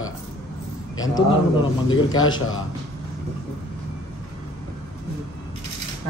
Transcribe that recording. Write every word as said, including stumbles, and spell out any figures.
ఎంత ఉంది అనుకుంటున్నావు మన దగ్గర క్యాషా?